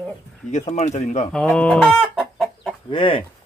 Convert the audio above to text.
이게 3만원짜리입니다. 왜?